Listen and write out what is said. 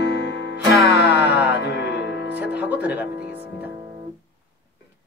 하나, 둘, 셋 하고 들어가면 되겠습니다.